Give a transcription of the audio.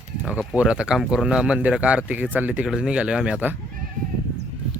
हो का, पोर आता काम करून मंदिरात आरती चालली, तिकडे निघालो आम्ही आता.